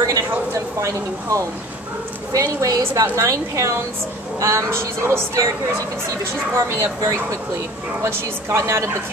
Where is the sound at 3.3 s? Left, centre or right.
Right.